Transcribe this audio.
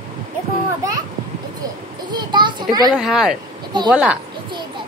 এরকম হবে। এটা গলার হার, গলা।